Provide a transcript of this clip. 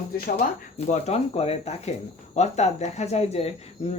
মন্ত্রিসভা গঠন করে থাকেন। অর্থাৎ দেখা যায় যে